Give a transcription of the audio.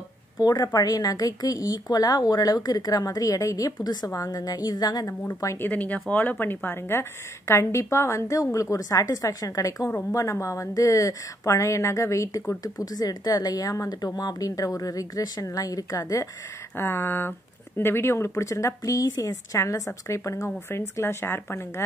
போடுற பழைய நகைக்கு ஈக்குவலாக ஓரளவுக்கு இருக்கிற மாதிரி எடையிலேயே புதுசு வாங்குங்க. இதுதாங்க இந்த 3 பாயிண்ட். இதை நீங்கள் ஃபாலோ பண்ணி பாருங்கள். கண்டிப்பாக வந்து உங்களுக்கு ஒரு சாட்டிஸ்ஃபேக்ஷன் கிடைக்கும். ரொம்ப நம்ம வந்து பழைய நகை வெயிட்டு கொடுத்து புதுசு எடுத்து அதில் ஏமாந்துட்டோமா அப்படின்ற ஒரு ரிக்ரெஷன்லாம் இருக்காது. இந்த வீடியோ உங்களுக்கு பிடிச்சிருந்தா ப்ளீஸ் என் சேனலை சப்ஸ்கிரைப் பண்ணுங்கள், உங்கள் ஃப்ரெண்ட்ஸ்க்கெலாம் ஷேர் பண்ணுங்கள்.